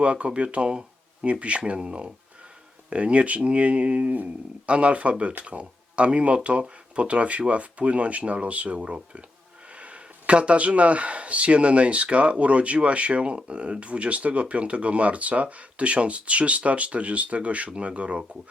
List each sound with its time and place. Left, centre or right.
0.0 s speech: right